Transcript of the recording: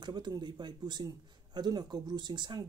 ꯇꯨꯡꯗ ꯏꯄꯥ ꯏꯄꯨꯁꯤꯡ ꯑꯗꯨꯅ ꯀꯧꯕ꯭ꯔꯨ ꯆꯤꯡꯁꯥꯡ꯫